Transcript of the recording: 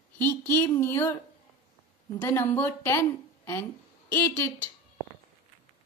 He came near the number 10 and ate it.